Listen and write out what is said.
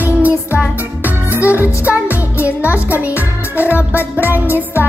Принесла с ручками и ножками робот Бронислав.